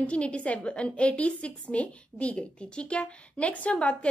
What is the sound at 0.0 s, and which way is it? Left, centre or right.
A woman's voice, left.